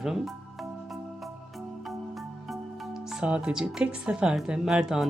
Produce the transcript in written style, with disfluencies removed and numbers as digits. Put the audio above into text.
Sadece tek seferde merdane.